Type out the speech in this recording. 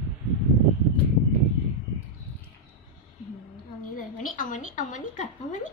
เอางี้เลยมานี่เอามานี่เอามานี่ก่อนเอามานี่